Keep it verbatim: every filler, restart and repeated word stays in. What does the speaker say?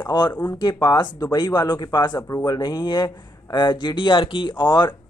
और उनके पास, दुबई वालों के पास अप्रूवल नहीं है G D R की और।